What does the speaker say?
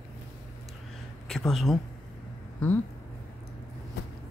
¿Qué pasó? ¿Mm?